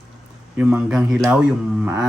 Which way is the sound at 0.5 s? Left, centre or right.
Centre.